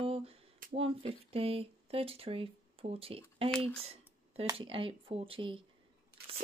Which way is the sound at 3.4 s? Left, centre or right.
Centre.